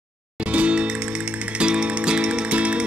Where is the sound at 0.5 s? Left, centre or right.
Right.